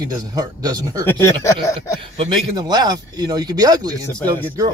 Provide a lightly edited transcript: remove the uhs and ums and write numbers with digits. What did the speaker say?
Doesn't hurt. You know? But making them laugh, you know, you can be ugly and still get girls.